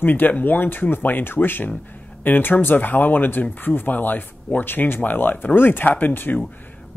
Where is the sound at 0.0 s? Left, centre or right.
Left.